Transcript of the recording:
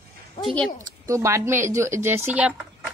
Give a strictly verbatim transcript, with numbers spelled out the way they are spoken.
ठीक है। तो बाद में जो जैसे ही आप।